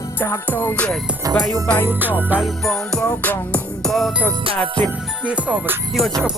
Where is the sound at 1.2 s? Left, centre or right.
Right.